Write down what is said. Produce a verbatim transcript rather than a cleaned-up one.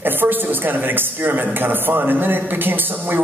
At first it was kind of an experiment and kind of fun, and then it became something we were